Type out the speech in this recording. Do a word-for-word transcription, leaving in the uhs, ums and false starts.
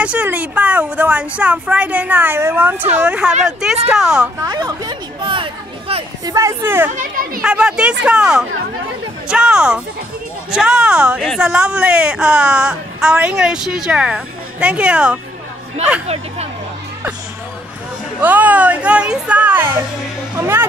是礼拜五的晚上，Friday night, we want to have a disco。哪有？今天礼拜礼拜礼拜四，have a disco。Joe, Joe is a lovely uh our English teacher. Thank you. Smile for the camera. Oh, we go inside. 我们要。